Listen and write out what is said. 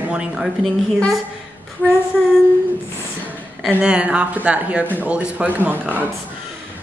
Morning opening his presents. And then after that, he opened all his Pokemon cards.